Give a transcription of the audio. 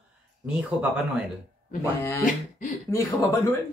Mi hijo Papá Noel. Bien. Mi hijo Papá Noel.